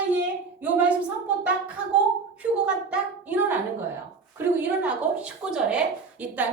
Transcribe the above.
요 말씀 선포 딱 하고 휴거가 딱 일어나는 거예요. 그리고 일어나고 19절에 이 땅.